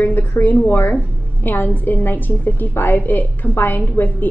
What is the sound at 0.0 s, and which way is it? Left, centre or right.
A woman's voice, left.